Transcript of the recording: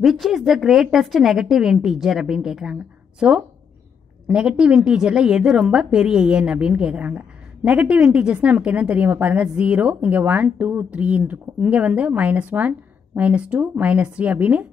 Which is the greatest negative integer அப்படின்னு கேட்குறாங்க. So negative இன்டீஜரில் எது ரொம்ப பெரிய எண் அப்படின்னு கேட்குறாங்க. நெகட்டிவ் இன்டீஜர்ஸ்னால் நமக்கு என்ன தெரியும் பாருங்கள், 0, இங்கே 1 2 3ன்னு இருக்கும். இங்கே வந்து -1 -2 -3 அப்படின்னு.